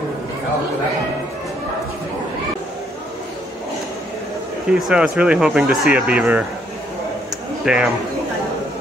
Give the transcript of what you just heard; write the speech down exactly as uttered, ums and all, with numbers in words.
Okay, so I was really hoping to see a beaver. Damn.